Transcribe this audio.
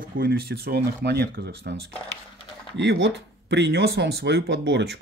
Инвестиционных монет казахстанских. И вот принес вам свою подборочку.